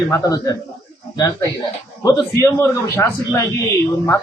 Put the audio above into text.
ಮಾತಾಡುತ್ತೆ ಜಾಸ್ತಿ ಆಗಿದೆ. ಇವತ್ತು ಸಿಎಂ ಅವ್ರಿಗೆ ಒಬ್ಬ ಶಾಸಕನಾಗಿ ಒಂದು ಮಾತು.